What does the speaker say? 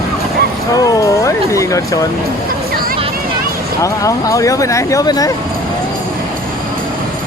โอ้ยยิงรถชน เอาเอาเอาเลี้ยวไปไหนเลี้ยวไปไหน